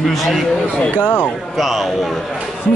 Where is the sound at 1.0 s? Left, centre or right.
Left.